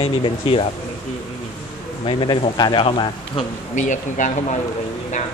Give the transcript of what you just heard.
ไม่มีเบนคี้เหรอครับ ไม่มี ไม่ได้มีโครงการจะเอาเข้ามา มีโครงการเข้ามาอยู่ในนาน